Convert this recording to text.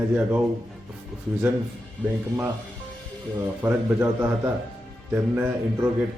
જે અગાઉ ફ્યુઝન બેંકમાં ફરજ બજાવતા હતા, તેમને ઇન્ટ્રોગેટ.